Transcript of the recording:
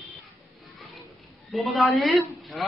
Muhammad Arif.